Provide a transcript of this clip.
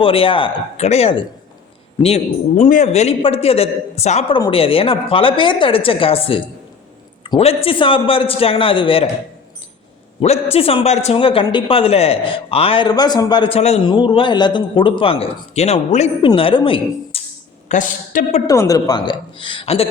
போறியா? கிடையாது. நீ உண்மையை வெளிப்படுத்தி அதை சாப்பிட முடியாது. ஏன்னா பல பேர்த்த அடித்த காசு. உழைச்சி சம்பாரிச்சிட்டாங்கன்னா அது வேற. உழைச்சி சம்பாரிச்சவங்க கண்டிப்பாக அதில் 1000 ரூபாய் சம்பாரிச்சாலும் அது 100 ரூபாய் எல்லாத்துக்கும் கொடுப்பாங்க. ஏன்னா உழைப்பின் அருமை, கஷ்டப்பட்டு வந்திருப்பாங்க. அந்த.